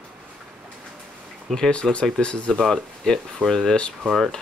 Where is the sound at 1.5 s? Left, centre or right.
Centre.